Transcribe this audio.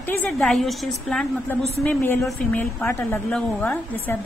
Is a dioecious plant, मतलब उसमें mail और फीमेल पार्ट अलग अलग होगा। जैसे आप